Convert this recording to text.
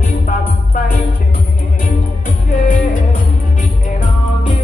Backbiting, yeah, and all.